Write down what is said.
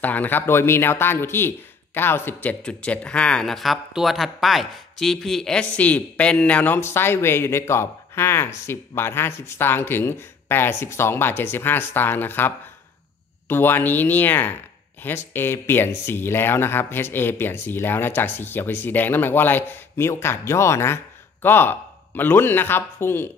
ตางค์นะครับ โดยมีแนวต้านอยู่ที่ 97.75 นะครับ ตัวถัดไป GPSC เป็นแนวโน้ม sideway อยู่ในกรอบ 50 บาท 50 สตางค์ถึง 82 บาท 75 สตางค์นะครับ ตัวนี้เนี่ย HA เปลี่ยนสีแล้วนะครับ HA เปลี่ยนสีแล้วนะ จากสีเขียวเป็นสีแดงนั่นหมายความว่าอะไร มีโอกาสย่อนะ ก็มาลุ้นนะครับพรุ่ง